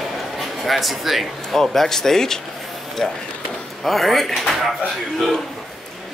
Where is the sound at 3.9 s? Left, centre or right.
Centre.